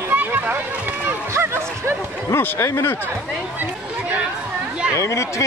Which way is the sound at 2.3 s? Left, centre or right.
Left.